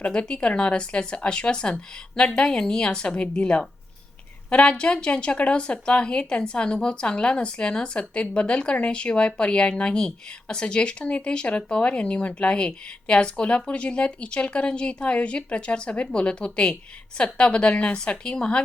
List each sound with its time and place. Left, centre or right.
0.0 s a woman's voice: centre